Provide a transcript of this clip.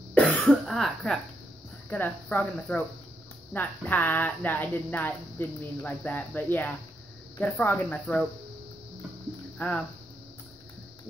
Ah, crap. Got a frog in my throat. Not, no, I didn't mean it like that, but yeah. Got a frog in my throat.